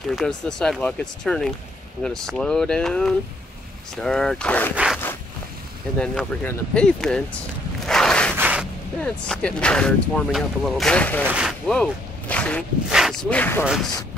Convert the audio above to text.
Here goes the sidewalk. It's turning. I'm going to slow down, start turning. And then over here on the pavement, it's getting better. It's warming up a little bit, but whoa, see, the smooth parts.